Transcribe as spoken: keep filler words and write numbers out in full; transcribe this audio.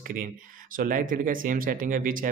Screen. So like that guys, same setting which.